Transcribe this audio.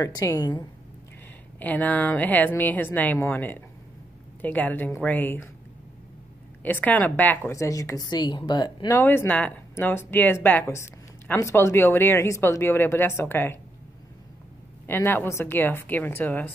13. And it has me and his name on it. They got it engraved. It's kind of backwards, as you can see, but no, it's not. No, yeah, it's backwards. I'm supposed to be over there and he's supposed to be over there, but that's okay. And that was a gift given to us.